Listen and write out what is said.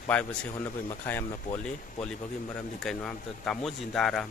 ꯄꯥꯏꯕꯁꯦ ꯍꯣꯠꯅꯕꯒꯤ ꯃꯈꯥ ꯌꯥꯝꯅ ꯄꯣꯜꯂꯤ꯫ ꯄꯣꯜꯂꯤꯕꯒꯤ ꯃꯔꯝꯗꯤ ꯀꯩꯅꯣ ꯍꯥꯏꯕ ꯃꯇꯝꯗ ꯇꯥꯃꯣ ꯖꯤꯟꯗꯥ।